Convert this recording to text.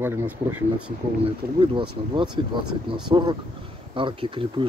Варена с профильной оцинкованной трубы 20 на 20, 20 на 40. Арки крепыж.